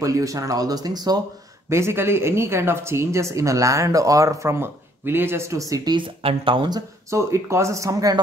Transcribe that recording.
Pollution and all those things. So basically any kind of changes in a land or from villages to cities and towns, so it causes some kind of